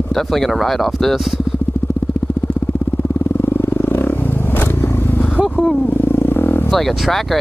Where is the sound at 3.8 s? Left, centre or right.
Left.